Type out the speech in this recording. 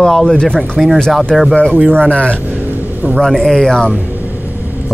All the different cleaners out there, but we run a